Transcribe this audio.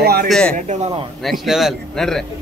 Next level ನಡ್ರಿ.